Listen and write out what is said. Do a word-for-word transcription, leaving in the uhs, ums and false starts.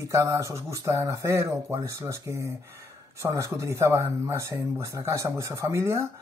Picadas os gustan hacer o cuáles son las que son las que utilizaban más en vuestra casa, en vuestra familia.